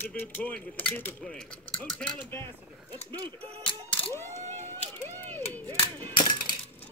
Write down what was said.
Rendezvous point with the superplane. Hotel Ambassador. Let's move it. Yeah.